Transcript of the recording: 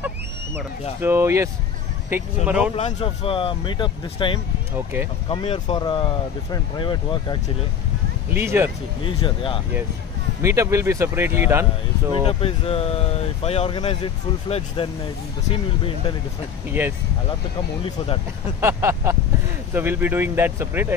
Yeah. So yes, taking him around. No plans of meetup this time. Okay. I've come here for different private work actually. Leisure. Leisure, yeah. Yes. Meetup will be separately done. If meetup is, if I organize it full-fledged, then the scene will be entirely different. Yes. I'll have to come only for that. So we'll be doing that separate.